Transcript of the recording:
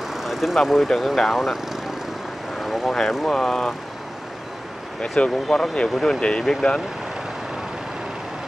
930 Trần Hưng Đạo nè, một con hẻm ngày xưa cũng có rất nhiều cô chú anh chị biết đến.